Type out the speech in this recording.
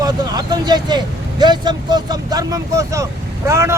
హతం చేసి దేశం కోసం, ధర్మం కోసం ప్రాణ.